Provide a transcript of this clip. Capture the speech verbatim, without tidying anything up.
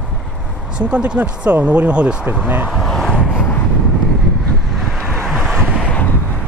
瞬間的なきつさは上りの方ですけどね。